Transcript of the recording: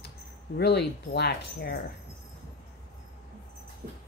Really black hair.